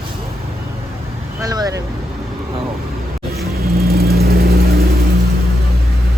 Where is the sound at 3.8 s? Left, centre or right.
Right.